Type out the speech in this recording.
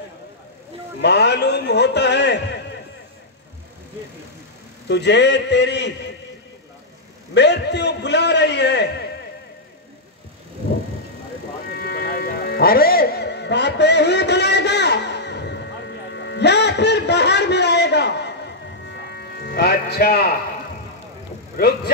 मालूम होता है तुझे तेरी मृत्यु बुला रही है। अरे बातें ही बनाएगा या फिर बाहर भी आएगा। अच्छा रुक।